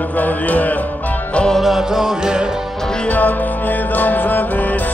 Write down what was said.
Tylko wie, ona to wie, jak niedobrze być.